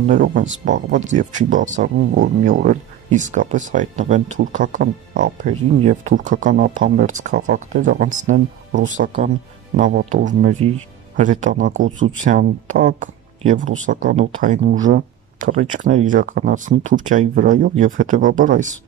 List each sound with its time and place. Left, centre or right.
0.0 s speech: right